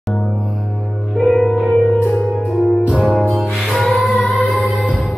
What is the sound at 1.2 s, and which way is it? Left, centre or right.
Music, centre.